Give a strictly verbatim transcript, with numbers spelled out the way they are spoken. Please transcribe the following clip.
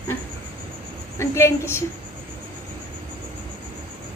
ಒಂದು ಪ್ಲೇನ್ ಕಿಶು.